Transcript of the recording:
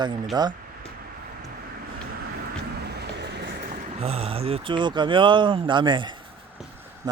입니다. 아, 쭉 가면 남해.